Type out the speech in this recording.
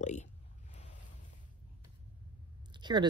Here it is.